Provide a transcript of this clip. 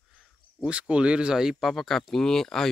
Os coleiros aí, papa capim,